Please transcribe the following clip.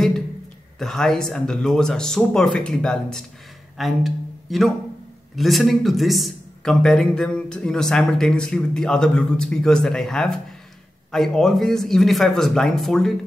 Mid, the highs and the lows are so perfectly balanced. And you know, listening to this, comparing them, you know, simultaneously with the other Bluetooth speakers that I have, I always, even if I was blindfolded,